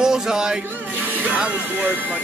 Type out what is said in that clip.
Bullseye. That was worth my.